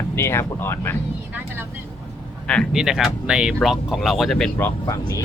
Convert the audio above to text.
นี่ครับคุณออนมา ได้ไปแล้วหนึ่ง อ่ะนี่นะครับในบล็อกของเราก็จะเป็นบล็อกฝั่งนี้